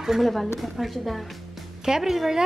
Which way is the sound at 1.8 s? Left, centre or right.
Centre.